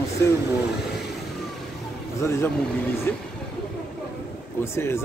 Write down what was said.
Concert bo aza déjà mobilisé, concert eza.